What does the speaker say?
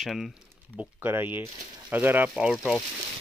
Book कराइए। अगर आप आउट ऑफ